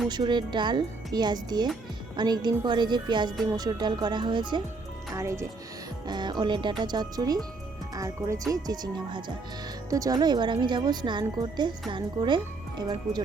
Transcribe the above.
মুসুরের ডাল পেঁয়াজ দিয়ে, অনেক দিন পরে যে পেঁয়াজ দিয়ে মুসুর ডাল করা হয়েছে। আর এই যে ওলের ডাঁটা চচ্চড়ি, আর করেছি চিচিঙ্গা ভাজা। তো চলো এবার আমি যাব স্নান করতে। স্নান করে এবার পুজো।